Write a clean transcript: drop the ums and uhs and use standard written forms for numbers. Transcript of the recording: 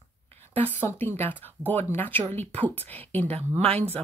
That's something that God naturally put in the minds and